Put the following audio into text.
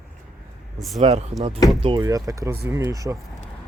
Зверху над водою, я так розумію, що.